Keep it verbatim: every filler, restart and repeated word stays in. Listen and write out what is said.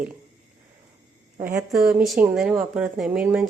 ह्यात मी शेंगदाणे वापरत नाही. मेन म्हणजे.